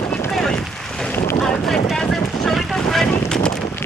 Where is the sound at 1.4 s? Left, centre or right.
Centre.